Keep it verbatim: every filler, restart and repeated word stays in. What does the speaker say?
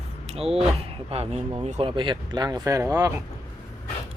โอ้สภาพนี้บ่มีคนเอาไปเฮ็ดร้านกาแฟหรอก